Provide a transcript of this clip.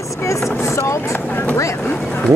Viscous salt rim.